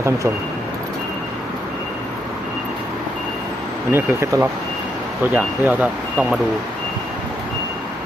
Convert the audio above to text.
ท่านผู้ชม อันนี้คือแคตตาล็อก ตัวอย่างที่เราจะต้องมาดู